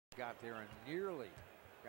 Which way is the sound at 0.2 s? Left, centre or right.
Centre.